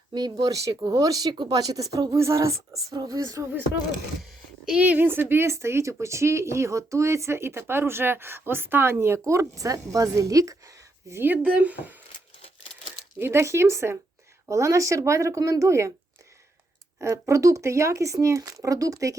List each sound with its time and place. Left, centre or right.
0.1 s speech: right
0.8 s speech: right
2.9 s speech: right
4.2 s speech: centre; by 10.6 s right
11.1 s speech: right
11.4 s speech: centre
13.1 s speech: right
17.0 s speech: right